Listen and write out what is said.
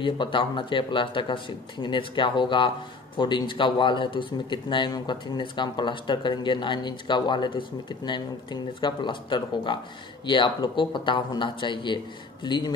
ये पता होना चाहिए प्लास्टर का थिकनेस क्या होगा। 4 इंच का वाल है तो उसमें कितना mm का थिकनेस का हम प्लास्टर करेंगे, 9 इंच का वाल है तो उसमें कितना mm थिकनेस का प्लास्टर होगा, ये आप लोग को पता होना चाहिए। प्लीज़।